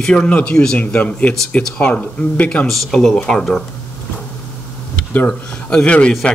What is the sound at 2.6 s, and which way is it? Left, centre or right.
Speech, centre.